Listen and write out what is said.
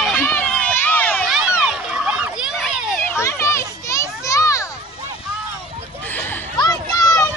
Okay, stay still.